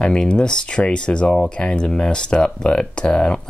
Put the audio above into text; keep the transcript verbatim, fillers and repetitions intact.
I mean, this trace is all kinds of messed up, but uh, I don't